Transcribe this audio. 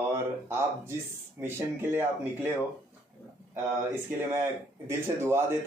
और आप जिस मिशन के लिए आप निकले हो, इसके लिए मैं दिल से दुआ देता।